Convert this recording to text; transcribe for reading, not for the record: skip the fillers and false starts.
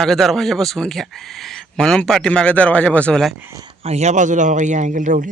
मागं दरवाजा बसवून घ्या, म्हणून पाठीमागं दरवाजा बसवला आहे. आणि ह्या बाजूला बघा ही अँगल रवली.